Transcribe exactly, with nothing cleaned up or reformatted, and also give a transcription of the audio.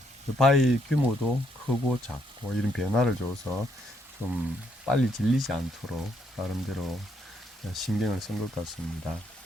바위 규모도 크고 작고 이런 변화를 줘서 좀 빨리 질리지 않도록 나름대로 신경을 쓴 것 같습니다.